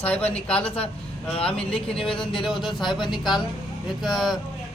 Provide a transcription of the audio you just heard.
साहेबांनी कालच आम्ही लेखी निवेदन दिलं होतं. साहेबांनी काल एक